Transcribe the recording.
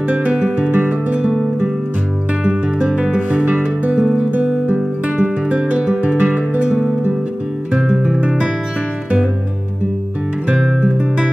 (no speech)